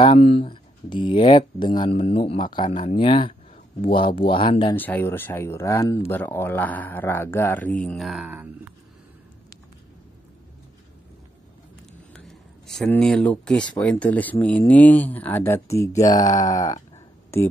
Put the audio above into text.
Diet dengan menu makanannya buah-buahan dan sayur-sayuran, berolahraga ringan. Seni lukis pointilisme ini ada tiga tipe.